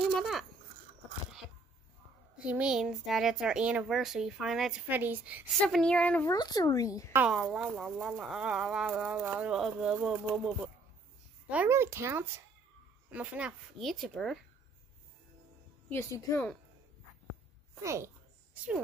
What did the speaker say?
About that? What the heck? He means that it's our anniversary, Five Nights at Freddy's 7-year anniversary. Oh, la, la, la, la, la, la, la, la, la, la, la. Do I really count? I'm a FNAF YouTuber. Yes, you count. Hey, speaking